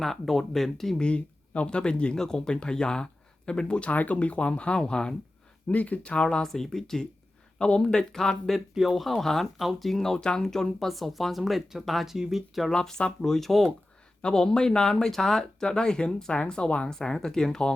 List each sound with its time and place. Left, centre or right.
0.0 s speech: centre
1.0 s speech: left
5.6 s speech: left
6.5 s speech: centre
8.7 s speech: centre
12.7 s speech: centre
14.2 s speech: centre